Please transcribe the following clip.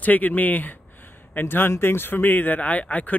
Taken me and done things for me that I could.